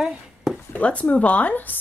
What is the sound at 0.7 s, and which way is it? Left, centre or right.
Speech, left.